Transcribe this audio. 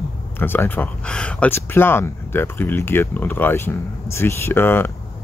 Ganz einfach. Als Plan der Privilegierten und Reichen, sich